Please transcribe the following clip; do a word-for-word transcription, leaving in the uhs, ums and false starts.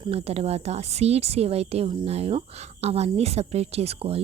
తర్వాత సీడ్స్ ఏవైతే ఉన్నాయో అవన్నీ సపరేట్ చేసుకోవాలి.